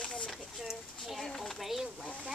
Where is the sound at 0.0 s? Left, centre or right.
Left.